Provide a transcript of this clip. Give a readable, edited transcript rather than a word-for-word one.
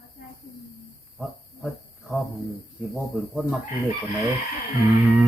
เพราะเขาสิบ่เป็นคนมักซื้อเลขคนไหน อื